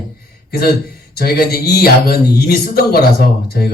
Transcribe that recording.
그래서 저희가 이제 이 약은 이미 쓰던 거라서 저희가.